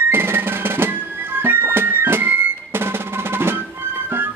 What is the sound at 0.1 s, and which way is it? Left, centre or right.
Music, right.